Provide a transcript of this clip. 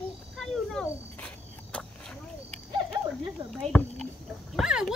How you know? It was just a baby leaf.